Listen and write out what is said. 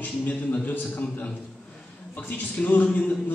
Очень медленно дается контент. Фактически на уровне